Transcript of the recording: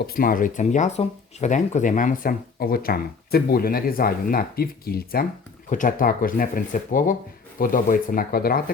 Обсмажується м'ясо, швиденько займемося овочами. Цибулю нарізаю на півкільця, хоча також не принципово, подобається на квадратик.